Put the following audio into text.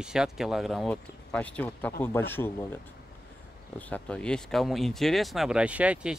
50 килограмм. Вот почти вот такую большую ловят высотой. Если кому интересно, обращайтесь.